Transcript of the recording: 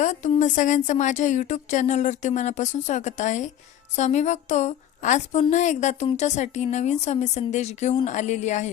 तुम्हा सगळ्यांचं माझ्या यूट्यूब चॅनलवरती मनापासून स्वागत आहे. स्वामी भक्तो, आज पुन्हा एकदा तुमच्यासाठी नवीन स्वामी संदेश घेऊन आलेली आहे.